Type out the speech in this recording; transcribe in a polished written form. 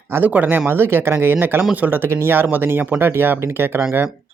அதுக்கு உடனே மது கேட்குறாங்க, என்ன கிளம்புன்னு சொல்கிறதுக்கு நீ யார் மொதல், நீ என் பொண்டாட்டியா அப்படின்னு கேட்குறாங்க.